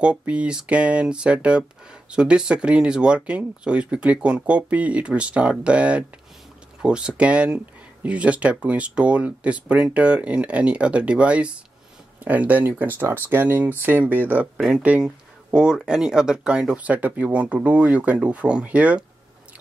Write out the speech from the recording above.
Copy, scan, setup. So this screen is working. So if you click on copy, it will start that. For scan, you just have to install this printer in any other device and then you can start scanning. Same way the printing or any other kind of setup you want to do, you can do from here.